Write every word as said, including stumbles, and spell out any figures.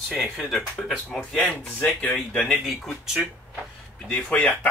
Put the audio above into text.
Un fil de couper parce que mon client me disait qu'il donnait des coups dessus. Puis des fois, il repartait.